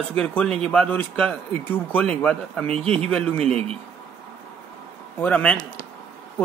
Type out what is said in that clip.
Square खोलने के बाद और इसका क्यूब खोलने के बाद हमें यही वैल्यू मिलेगी। और हमें।